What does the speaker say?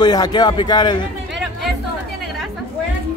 ¿Y a qué va a picar el...? Pero esto no tiene grasa.